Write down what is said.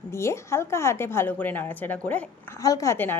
দিয়ে হালকা হাতে ভালো করে নাড়াচাড়া করে, হালকা হাতে।